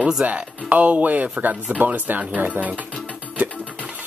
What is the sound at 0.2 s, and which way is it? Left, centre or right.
Speech, right.